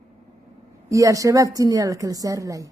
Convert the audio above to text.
Iyo Al-Shabaabtiiniyaa la kala saari laayay.